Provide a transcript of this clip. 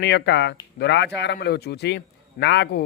యొక్క దురాచారములు చూచి నాకు.